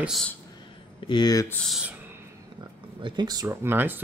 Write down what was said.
It's, I think it's nice.